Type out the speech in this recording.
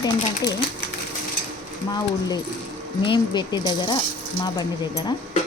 ఏంటంటే మా ఊళ్ళో మేము పెట్టే దగ్గర, మా బండి దగ్గర.